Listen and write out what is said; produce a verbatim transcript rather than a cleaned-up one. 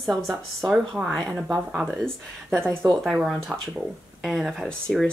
Themselves up so high and above others that they thought they were untouchable, and they've had a serious